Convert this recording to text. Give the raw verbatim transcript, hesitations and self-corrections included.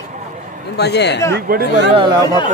ఏం బాజే? నీకు పడి పర్వాలా?